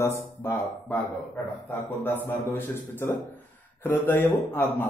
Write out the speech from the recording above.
ദാസ് ഭാർഗവ് കേട്ടോ. താക്കൂർ ദാസ് ഭാർഗവ് വിശേഷിപ്പിച്ചത് ഹൃദയവും ആത്മാവും.